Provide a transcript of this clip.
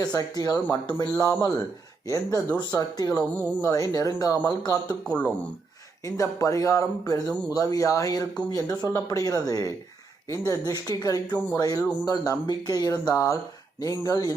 சக்திகள் மட்டுமில்லாமல் எந்த துர்சக்திகளும் உங்களை நெருங்காமல் காத்துக்கொள்ளும். இந்த பரிகாரம் பெரிதும் உதவியாக இருக்கும் என்று சொல்லப்படுகிறது. இந்த திருஷ்டி கழிக்கும் முறையில் உங்கள் நம்பிக்கை இருந்தால் நீங்கள்.